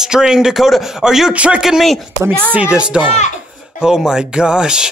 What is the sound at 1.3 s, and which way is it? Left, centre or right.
Speech, right.